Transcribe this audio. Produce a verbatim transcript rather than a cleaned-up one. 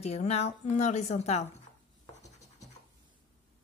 Diagonal, na horizontal.